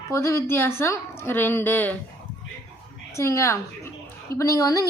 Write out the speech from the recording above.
பொது வித்தியாசம் 2. சரிங்களா? இப்போ நீங்கள் வந்து